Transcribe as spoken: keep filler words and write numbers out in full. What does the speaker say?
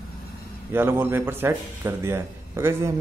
Yellow wallpaper set कर दिया है। तो गाइस ये हमने।